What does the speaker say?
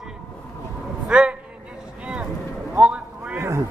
Це і нічні молитви.